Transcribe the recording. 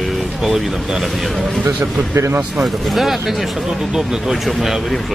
Половина, наверное, не было. Ну, то есть это тут переносной такой. Да, конечно, тут удобно, то, о чем мы говорим, что.